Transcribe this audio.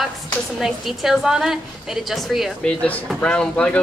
Put some nice details on it. Made it just for you. Made this round Lego.